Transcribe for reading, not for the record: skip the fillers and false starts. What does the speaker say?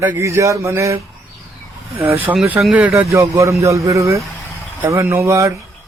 এটা গিজার, মানে সঙ্গে সঙ্গে এটা গরম জল বেরোবে। তারপর নোভার।